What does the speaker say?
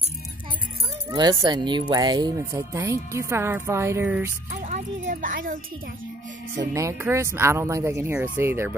Listen, you wave and say, thank you, firefighters. I already did, but I don't think I can. Say Merry Christmas. I don't think they can hear us either. But.